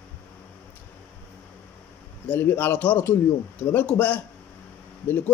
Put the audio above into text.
ده اللي بيبقى على طهارة طول اليوم. طب ما بالكم بقى باللي كل.